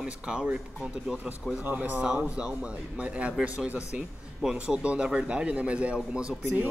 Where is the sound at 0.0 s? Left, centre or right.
Centre.